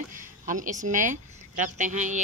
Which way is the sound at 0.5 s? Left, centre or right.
Right.